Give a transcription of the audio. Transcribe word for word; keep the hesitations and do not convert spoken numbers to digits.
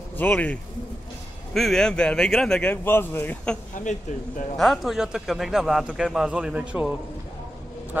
Zoli! Hű ember, még remegek, bazd meg! Hát mit tűnt? Hát, hogy a tököm még nem látok el már Zoli még soha.